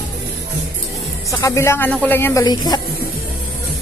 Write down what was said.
Sa kabilang ano ko lang yan, balikat.